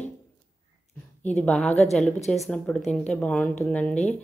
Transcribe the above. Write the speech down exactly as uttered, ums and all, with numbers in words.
ఇది బాగా జలుబు చేసినప్పుడు తింటే బాగుంటుందండి.